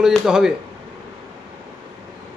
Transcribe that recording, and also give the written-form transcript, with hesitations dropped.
যেতে হবে।